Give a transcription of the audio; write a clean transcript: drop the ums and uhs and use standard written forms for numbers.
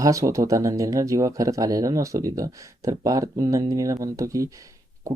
भास होत होता नंदिनीला, जीवा खरंच आलेला नसतो तिथं. तर पार्थ नंदिनीला म्हणतो की.